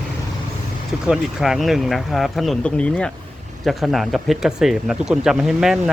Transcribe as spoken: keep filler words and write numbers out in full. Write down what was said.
ทุกคนอีกครั้งหนึ่งนะครับ ถนนตรงนี้เนี่ย จะขนานกับเพชรเกษมนะ ทุกคนจำให้แม่นนะ